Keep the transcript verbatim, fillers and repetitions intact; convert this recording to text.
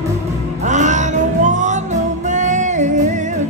I don't want no man.